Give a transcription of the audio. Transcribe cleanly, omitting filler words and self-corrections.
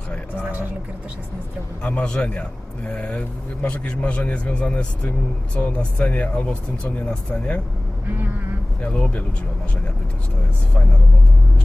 To znaczy, że lukier też jest niezdrowy. A marzenia? Masz jakieś marzenie związane z tym, co na scenie, albo z tym, co nie na scenie? Ja lubię ludzi o marzenia pytać, to jest fajna robota.